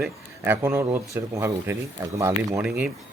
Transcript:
এখনও রোদ সেরকমভাবে ওঠেনি, একদম আর্লি মর্নিংয়েই।